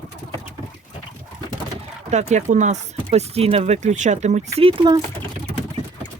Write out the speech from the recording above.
Так як у нас постійно виключатимуть світло.